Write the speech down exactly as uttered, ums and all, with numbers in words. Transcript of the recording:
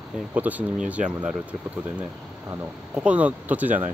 えー、今年にミュージアムになるということでね、あのここの土地じゃない。